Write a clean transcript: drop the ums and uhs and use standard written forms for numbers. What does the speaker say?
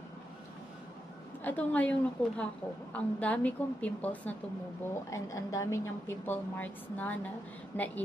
Ito nga yung nakuha ko. Ang dami kong pimples na tumubo and ang dami niyang pimple marks na.